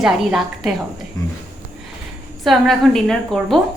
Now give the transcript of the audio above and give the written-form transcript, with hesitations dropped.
জারি রাখতে হবে। সো আমরা এখন ডিনার করব।